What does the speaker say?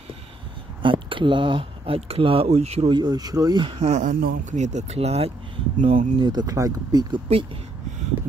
អាចខ្លាអាចខ្លាអុយជ្រុយអុយជ្រុយនាំគ្នាទៅខ្លាចនាំគ្នាទៅខ្លាចកពីកពី។